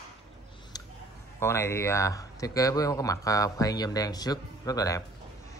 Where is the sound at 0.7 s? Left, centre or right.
Centre.